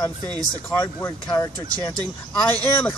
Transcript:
Face, a cardboard character chanting, "I am a